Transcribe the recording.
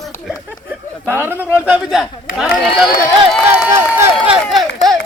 സാറിനെ പ്രോത്സാഹിപ്പിച്ചേ, സാറിനെ പ്രോത്സാഹിപ്പിച്ചേ. ഏയ്, ഏയ്, ഏയ്, ഏയ്, ഏയ്, ഏയ്.